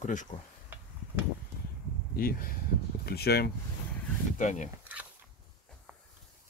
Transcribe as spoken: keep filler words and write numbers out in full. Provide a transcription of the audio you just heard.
Крышку и подключаем питание.